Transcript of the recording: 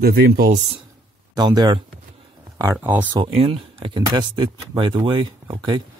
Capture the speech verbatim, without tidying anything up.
The dimples down there are also in. I can test it, by the way. Okay.